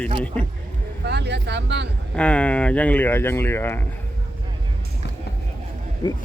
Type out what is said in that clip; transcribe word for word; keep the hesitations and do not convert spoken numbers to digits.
นี้ ฟ้าเหลือสามบ้าง อ่ายังเหลือยังเหลือ